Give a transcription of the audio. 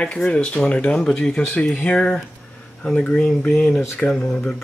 Accurate as to when they're done, but you can see here on the green bean it's gotten a little bit.